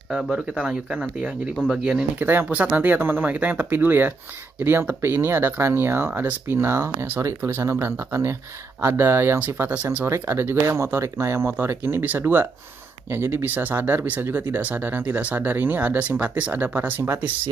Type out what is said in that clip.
Baru kita lanjutkan nanti ya. Jadi pembagian ini kita yang pusat nanti ya teman-teman. Kita yang tepi dulu ya. Jadi yang tepi ini ada kranial, ada spinal ya. Sorry tulisannya berantakan ya. Ada yang sifatnya sensorik, ada juga yang motorik. Nah, yang motorik ini bisa dua. Ya, jadi bisa sadar, bisa juga tidak sadar. Yang tidak sadar ini ada simpatis, ada parasimpatis.